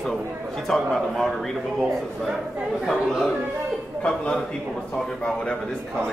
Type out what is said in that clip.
So she talking about the margarita mimosas, but a couple other people was talking about whatever this color.